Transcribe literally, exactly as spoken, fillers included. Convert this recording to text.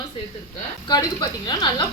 சேர்த்துருக்கேன். கடுகு பார்த்தீங்கன்னா நல்லா.